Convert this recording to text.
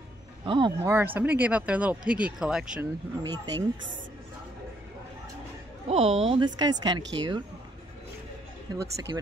Oh, more. Somebody gave up their little piggy collection, methinks. Oh, this guy's kind of cute. It looks like he would